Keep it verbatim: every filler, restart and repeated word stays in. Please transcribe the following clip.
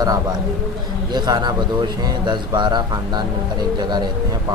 आबाद है। ये खाना बदोश हैं, दस बारह ख़ानदान मिलकर एक जगह रहते हैं।